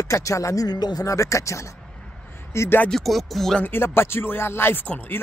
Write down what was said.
kaccaa la, aniŋ ɲiŋ doŋ fanaŋ be kaccaa la. I daajikoo ye kuuraŋ i la bacilooyaa life kono, i la